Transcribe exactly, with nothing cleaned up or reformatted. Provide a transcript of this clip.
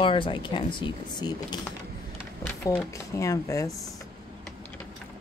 Far as I can so you can see the, the full canvas.